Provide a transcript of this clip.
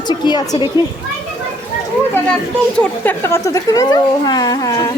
কি আছে দেখি। একদম ছোট্ট একটা কথা দেখতে পেয়েছো? ও হ্যাঁ হ্যাঁ।